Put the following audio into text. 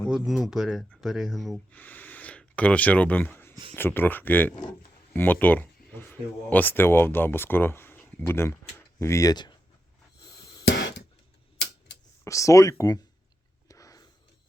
Одну перегнув. Коротше, робимо, щоб трошки мотор остивав, да, бо скоро будемо віяти сойку.